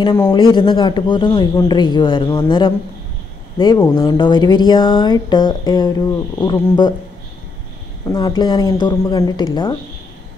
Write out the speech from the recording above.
ഇങ്ങനെ മുകളിൽ ഇരുന്ന് കാട്ടുപോത്തിനെ നോക്കിക്കൊണ്ടിരിക്കുമായിരുന്നു. അന്നേരം ദേ പോകുന്നു കണ്ടോ, വരി വരിയായിട്ട് ഒരു ഉറുമ്പ്. നാട്ടിൽ ഞാനിങ്ങനത്തെ ഉറുമ്പ് കണ്ടിട്ടില്ല.